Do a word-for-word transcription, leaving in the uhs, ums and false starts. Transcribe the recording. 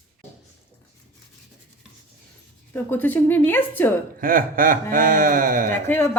তো কচু চিংড়ি নিয়ে এসছো? হ্যাঁ, দেখো এবার।